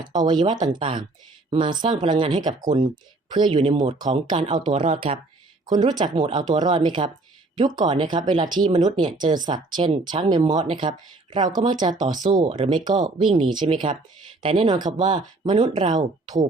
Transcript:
อวัยวะต่างๆ มาสร้างพลังงานให้กับคุณ เพื่ออยู่ในโหมดของการเอาตัวรอดครับ คุณรู้จักโหมดเอาตัวรอดไหมครับ ยุคก่อนนะครับ เวลาที่มนุษย์เนี่ยเจอสัตว์เช่นช้างแมมมอธนะครับ เราก็มักจะต่อสู้หรือไม่ก็วิ่งหนีใช่ไหมครับ แต่แน่นอนครับว่ามนุษย์เราถูก